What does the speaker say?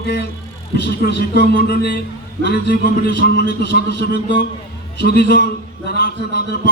বিশেষ করে শিক্ষক মণ্ডলী, ম্যানেজিং কমিটির সম্মানিত সদস্যবৃন্দ, সুধীজন যারা আছেন তাদের।